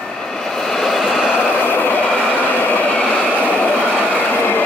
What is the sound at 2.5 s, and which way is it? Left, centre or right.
Vehicle, left.